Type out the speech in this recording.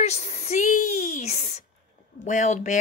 Cease, wailed Bear.